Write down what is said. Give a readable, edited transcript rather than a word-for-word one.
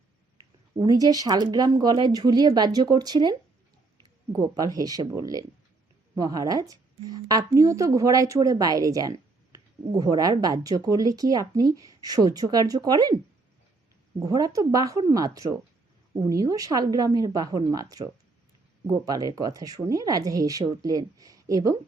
উনি যে শালগ্রাম গলায় ঝুলিয়ে বাহ্য করছিলেন। গোপাল হেসে বললেন, মহারাজ, আপনিও তো ঘোড়ায় চড়ে বাইরে যান, ঘোড়ার বাহ্য করলে কি আপনি সহ্য কার্য করেন? ঘোড়া তো বাহন মাত্র, উনিও শালগ্রামের বাহন মাত্র। গোপালের কথা শুনে রাজা হেসে উঠলেন এবং